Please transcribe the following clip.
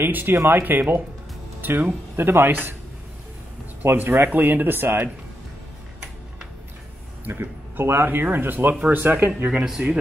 HDMI cable to the device. This plugs directly into the side. And if you pull out here and just look for a second, you're going to see